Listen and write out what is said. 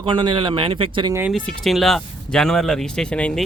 11 నెలల మ్యానుఫ్యాక్చరింగ్ అయింది, 16లో జనవరిలో రిజిస్ట్రేషన్ అయింది.